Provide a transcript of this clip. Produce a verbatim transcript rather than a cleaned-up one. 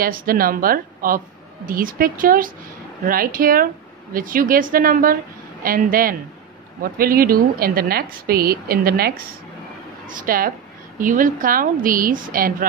Guess the number of these pictures right here, which you guess the number, and then what will you do in the next page, in the next step, you will count these and write.